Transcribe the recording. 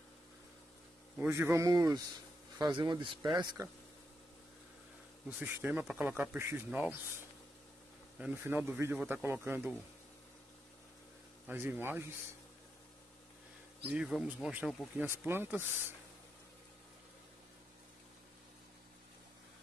Hoje vamos fazer uma despesca no sistema para colocar peixes novos. No final do vídeo eu vou estar colocando as imagens e vamos mostrar um pouquinho as plantas.